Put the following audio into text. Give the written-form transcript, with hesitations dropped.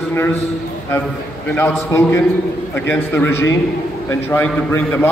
Prisoners have been outspoken against the regime and trying to bring democracy.